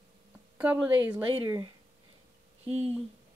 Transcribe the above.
A couple of days later, he